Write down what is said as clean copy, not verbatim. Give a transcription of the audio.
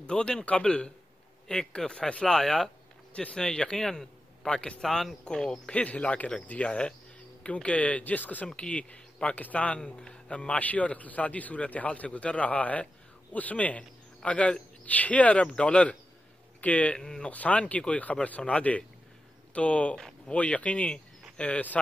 2 दिन कबल एक फ़ैसला आया जिसने यकीनन पाकिस्तान को फिर हिला के रख दिया है, क्योंकि जिस किस्म की पाकिस्तान माशी और इक़्तिसादी सूरत हाल से गुज़र रहा है, उसमें अगर 6 अरब डॉलर के नुकसान की कोई ख़बर सुना दे तो वो यकीनी।